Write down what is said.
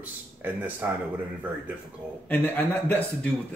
And this time it would have been very difficult. And that's to do with